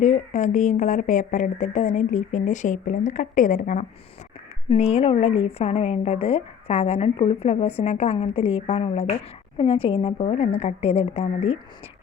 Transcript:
ഒരു green colour paper എടുത്തിട്ട് അതിനെ ലീഫിന്റെ ഷേപ്പിലൊന്ന് കട്ട് ചെയ്തെടുക്കണം. നീളമുള്ള ലീഫാണ് വേണ്ടത്. സാധാരണ ടുളിപ്പ് ഫ്ലവേഴ്സിനൊക്കെ അങ്ങനത്തെ ലീഫാണുള്ളത്. അപ്പോൾ ഞാൻ ചെയ്യുന്ന പോലെ ഒന്ന് കട്ട് ചെയ്തെടുത്താൽ മതി.